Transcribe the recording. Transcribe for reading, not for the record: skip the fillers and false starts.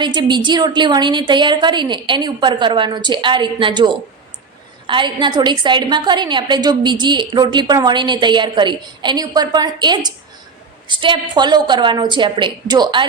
જે બીજી રોટલી વણીને તૈયાર કરીને એની ઉપર કરવાનો છે. આ રીતના જો, આ રીતના થોડીક સાઈડમાં કરીને આપણે જો બીજી રોટલી પણ વણીને તૈયાર કરી, એની ઉપર પણ એ જ સ્ટેપ ફોલો કરવાનો છે આપણે. જો આ.